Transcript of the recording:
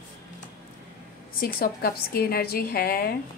Six of cups की energy है।